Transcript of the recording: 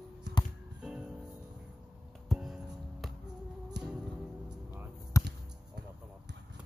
Almost, almost.